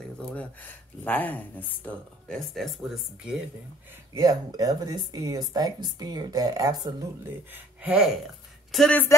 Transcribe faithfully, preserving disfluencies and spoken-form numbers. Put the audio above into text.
They was over there lying and stuff. That's, that's what it's giving. Yeah, whoever this is, thank you, Spirit, that absolutely have. To this day.